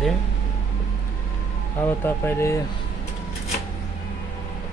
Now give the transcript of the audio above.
अब तपाईँले।